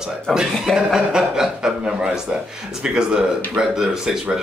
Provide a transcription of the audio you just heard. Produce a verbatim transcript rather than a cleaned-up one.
I've memorized that. It's because the the state's.